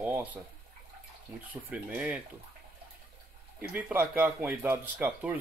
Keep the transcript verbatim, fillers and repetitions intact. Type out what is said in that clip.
Roça, muito sofrimento. E vim para cá com a idade dos quatorze.